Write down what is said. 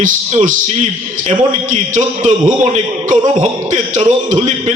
বিষ্ণু, শিব, এমনকি 14 ভুবনে কোন ভক্তের চরণ ধুলি।